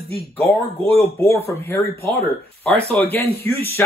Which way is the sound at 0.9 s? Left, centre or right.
Centre.